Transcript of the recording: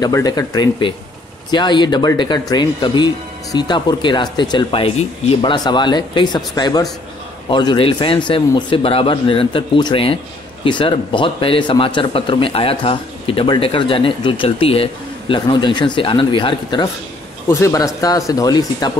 Double decker train पे। क्या ये double decker train कभी सीतापुर के रास्ते चल पाएगी? ये बड़ा सवाल है। कई सब्सक्राइबर्स और जो रेल फैंस हैं मुझसे बराबर निरंतर पूछ रहे हैं कि सर बहुत पहले समाचार पत्र में आया था कि डबल डेकर जाने जो चलती है लखनऊ जंक्शन से आनंद विहार की तरफ, उसे बरस्ता सिधौली सीतापुर।